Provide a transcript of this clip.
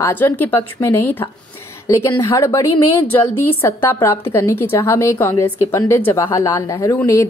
विभाजन के पक्ष में नहीं था, लेकिन हड़बड़ी में जल्दी सत्ता प्राप्त करने की चाह में कांग्रेस के पंडित जवाहरलाल नेहरू ने